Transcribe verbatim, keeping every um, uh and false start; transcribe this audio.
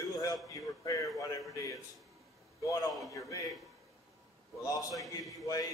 We will help you repair whatever it is going on with your vehicle. We'll also give you ways.